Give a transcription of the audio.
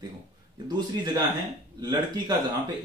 हो। ये दूसरी जगह है लड़की का जहां पे।